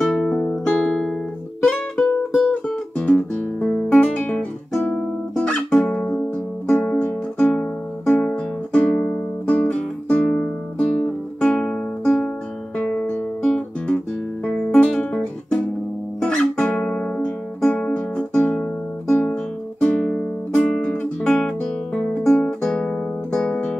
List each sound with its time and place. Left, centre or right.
0.0 s music: centre
3.0 s guitar: centre
4.7 s music: centre
6.7 s music: left
8.2 s music: centre
11.4 s guitar: centre
12.7 s music: left
13.8 s guitar: left
17.6 s music: left
19.8 s music: centre
21.4 s guitar: centre